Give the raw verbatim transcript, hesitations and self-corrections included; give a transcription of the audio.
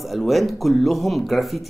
ألوان كلهم جرافيتي.